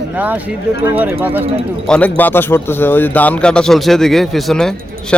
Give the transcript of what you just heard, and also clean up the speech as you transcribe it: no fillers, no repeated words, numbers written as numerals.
না, অনেক বাতাস পড়তেছে। ওই যে ধান কাটা চলছে এদিকে পিছনে।